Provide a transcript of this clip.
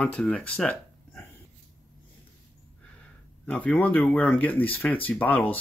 On to the next set. Now, if you wonder where I'm getting these fancy bottles,